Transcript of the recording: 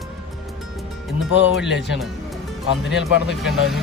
ഇന്നിപ്പോ വെള്ളിയാഴ്ചയാണ്. പന്തിന് ചിലപ്പോൾ അവിടെ നിൽക്കണ്ടാവും.